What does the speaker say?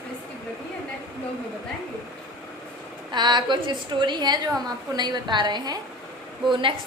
Skip रखी है, next blog में बताएंगे। हाँ, कुछ स्टोरी है जो हम आपको नहीं बता रहे हैं, वो नेक्स्ट।